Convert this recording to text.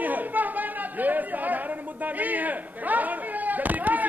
है, ये साधारण मुद्दा नहीं है। और यदि किसी